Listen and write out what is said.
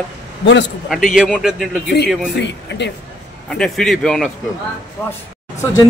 Bonus coupon. అంటే ఏముంటుంది దీంట్లో? గిఫ్ట్ ఏముంది? అంటే free bonus coupon. Wash. So.